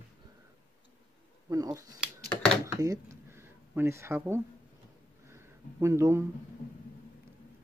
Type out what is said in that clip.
ونقص الخيط ونسحبه ونضم.